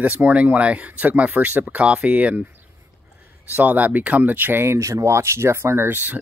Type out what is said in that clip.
This morning when I took my first sip of coffee and saw that become the change and watched Jeff Lerner's